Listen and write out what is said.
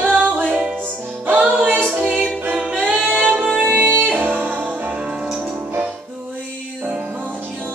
Always, always keep the memory of the way you hold your.